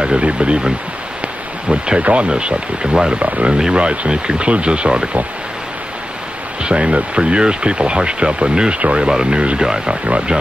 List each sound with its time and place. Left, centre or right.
0.2 s speech: right
1.7 s speech: right
6.6 s speech: right
10.0 s speech: right